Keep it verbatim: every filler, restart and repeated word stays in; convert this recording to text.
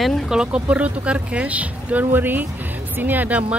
And kalau kau perlu tukar cash, don't worry. Sini ada.